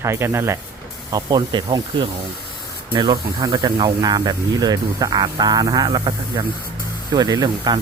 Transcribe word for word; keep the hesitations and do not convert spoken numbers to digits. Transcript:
ช้กันนั่นแหละ พอพ่นเสร็จห้องเครื่องของ ในรถของท่านก็จะเงางามแบบนี้เลยดูสะอาดตานะฮะ แล้วก็ยัง ช่วยในเรื่องของการ